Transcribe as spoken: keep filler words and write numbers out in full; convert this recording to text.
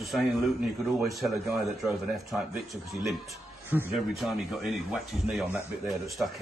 Say in Luton, you could always tell a guy that drove an F-type Victor because he limped. Because every time he got in, he'd whacked his knee on that bit there that stuck.